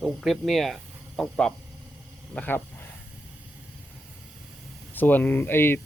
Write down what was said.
ตรงคลิปเนี่ยต้องปรับ นะครับ ส่วนไอ้